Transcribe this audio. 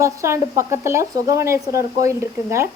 Bus stand பக்கத்தில் சுகவனேஸ்வரர் கோயில் இருக்குங்க.